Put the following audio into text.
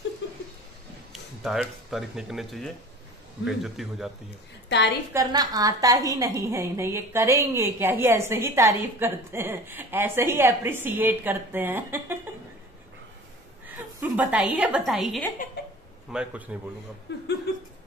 Direct तारीफ नहीं करनी चाहिए, बेइज्जती हो जाती है। तारीफ करना आता ही नहीं है इन्हें, ये करेंगे क्या, ये ऐसे ही तारीफ करते हैं, ऐसे ही अप्रिसिएट करते हैं। बताइए बताइए। मैं कुछ नहीं बोलूंगा।